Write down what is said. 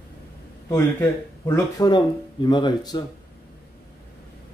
또 이렇게 볼록 튀어나온 이마가 있죠.